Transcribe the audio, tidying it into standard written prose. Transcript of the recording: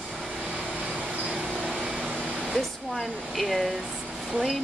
This one is Flame.